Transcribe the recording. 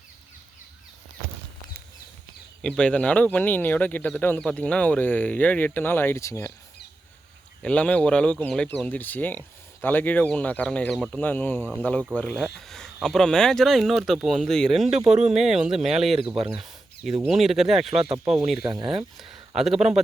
இப்போ இதை நடவு பண்ணி இன்னையோட கிட்டத்தட்ட வந்து பார்த்திங்கன்னா ஒரு 7-8 நாள் ஆயிடுச்சுங்க. எல்லாமே ஓரளவுக்கு முளைப்பு வந்துடுச்சு. தலைகீழ ஊன்ன கரணைகள் மட்டும்தான் இன்னும் அந்த அளவுக்கு வரல. அப்புறம் மேஜராக இன்னொரு தப்பு வந்து ரெண்டு பருவுமே வந்து மேலேயே இருக்குது பாருங்கள். இது ஊனி இருக்கிறதே ஆக்சுவலாக தப்பாக ஊனியிருக்காங்க. அதுக்கப்புறம்.